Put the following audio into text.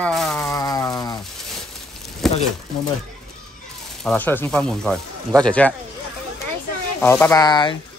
啊！多謝妹妹。好啦，出嚟先分玩具，唔該姐姐。好，拜拜。